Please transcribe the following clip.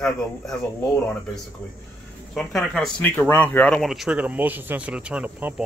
Has a load on it basically. So I'm kind of sneak around here. I don't want to trigger the motion sensor to turn the pump on.